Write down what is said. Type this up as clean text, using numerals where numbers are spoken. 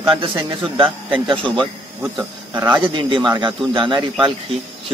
लोकांचं सैन्य सुद्धा त्यांच्यासोबत होतं. राजदिंडी मार्गातून जाणारी पालखी.